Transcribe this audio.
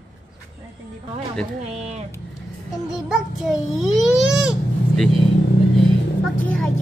Nói ông không nghe. Em đi bác sĩ. Đi. Bác sĩ.